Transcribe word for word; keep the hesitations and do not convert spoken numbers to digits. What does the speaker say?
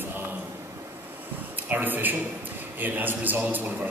Um, artificial, and as a result, it's one of our